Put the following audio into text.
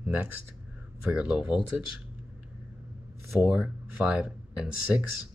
Next, for your low voltage, 4, 5, and 6.